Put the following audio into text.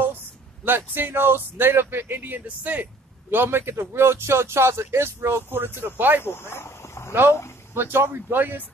Latinos, Native and Indian descent. Y'all make it the real tribes of Israel according to the Bible, man. No, but y'all rebellious.